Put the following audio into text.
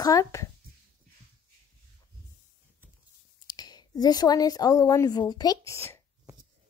This one is all one Vulpix.